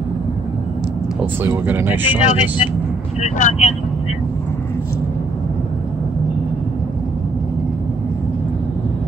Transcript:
Hopefully we'll get a nice shot of this.